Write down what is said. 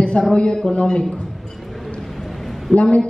Desarrollo económico.